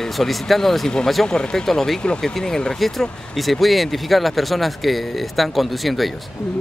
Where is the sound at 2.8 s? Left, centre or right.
Centre.